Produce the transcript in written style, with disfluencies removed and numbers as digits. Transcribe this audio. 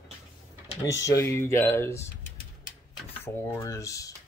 Let me show you guys the fours.